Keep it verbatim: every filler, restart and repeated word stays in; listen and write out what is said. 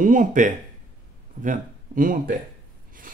um ampere, tá vendo? um ampere.